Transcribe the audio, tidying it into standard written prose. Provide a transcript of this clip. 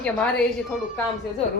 કે મારે હજી થોડુંક કામ છે જો.